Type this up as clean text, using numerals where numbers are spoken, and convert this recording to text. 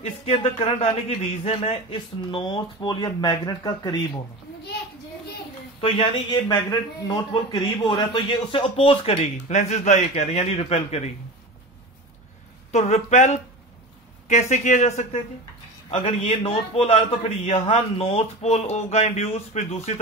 इसके अंदर करंट आने की रीजन है इस नॉर्थ पोल या मैग्नेट का करीब होना। तो यानी ये magnet north pole करीब हो रहा है तो ये उसे अपोज करेगी, लेंज़ लॉ ये कह रहे हैं, यानी रिपेल करेगी। तो रिपेल कैसे किया जा सकता है जी? अगर ये नॉर्थ पोल आ रहा है तो फिर यहां नॉर्थ पोल होगा इंड्यूस, फिर दूसरी।